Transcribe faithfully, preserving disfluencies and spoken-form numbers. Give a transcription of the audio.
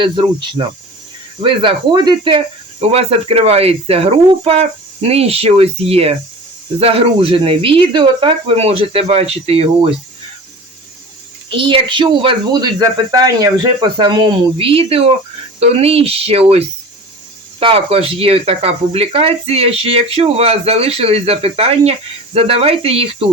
Зручно. Ви заходите, у вас відкривається група, нижче ось є загружене відео, так, ви можете бачити його ось. І якщо у вас будуть запитання вже по самому відео, то нижче ось також є така публікація, що якщо у вас залишились запитання, задавайте їх тут.